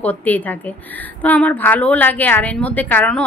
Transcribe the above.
করতেই থাকে। তো আমার ভালোও লাগে। আর এর মধ্যে কারণও।